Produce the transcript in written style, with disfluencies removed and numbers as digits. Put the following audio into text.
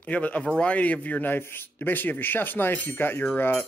You have a variety of your knives. You basically have your chef's knife. You've got your